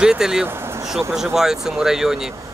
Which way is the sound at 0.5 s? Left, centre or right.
Right.